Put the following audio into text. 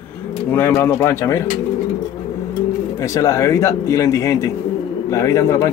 Una hembra dando plancha, mira. Esa es la jevita y el indigente. La jevita dando la plancha.